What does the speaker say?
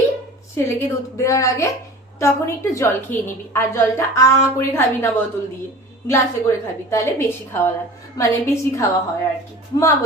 ছেলেকে দুধ দেওয়ার আগে তখন একটু জল খেয়ে নিবি, আর জলটা আ করে খাবি না, বোতল দিয়ে গ্লাসে করে খাবি, তাহলে বেশি খাওয়া মানে বেশি খাওয়া হয় আর কি। মা।